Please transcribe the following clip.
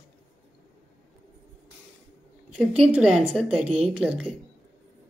15th answer 38ல் இருக்குது.